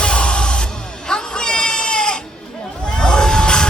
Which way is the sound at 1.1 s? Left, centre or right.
Left.